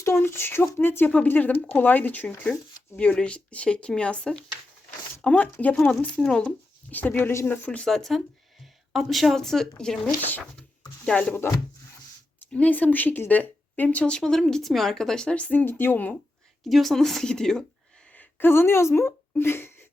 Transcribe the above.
13 çok net yapabilirdim. Kolaydı çünkü biyoloji kimyası. Ama yapamadım, sinir oldum. İşte biyolojim de full zaten. 66-25 geldi bu da. Neyse, bu şekilde. Benim çalışmalarım gitmiyor arkadaşlar. Sizin gidiyor mu? Gidiyorsa nasıl gidiyor? Kazanıyoruz mu?